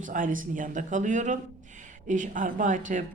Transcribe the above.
Ailesinin yanında kalıyorum. Ich arbeite.